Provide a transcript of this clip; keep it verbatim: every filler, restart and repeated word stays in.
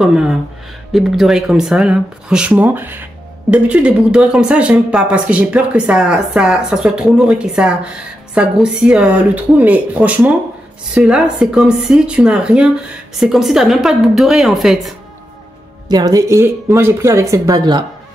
Comme euh, les boucles d'oreilles comme ça, là. Franchement, d'habitude, des boucles d'oreilles comme ça, j'aime pas parce que j'ai peur que ça, ça, ça soit trop lourd et que ça, ça grossit euh, le trou. Mais franchement, ceux-là, c'est comme si tu n'as rien. C'est comme si tu n'as même pas de boucle d'oreille, en fait. Regardez. Et moi, j'ai pris avec cette bague-là.